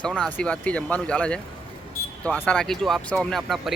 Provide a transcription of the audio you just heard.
સૌના આશીર્વાદથી જમવાનું ચાલે છે. તો આશા રાખીશું આપ સૌ અમને આપના.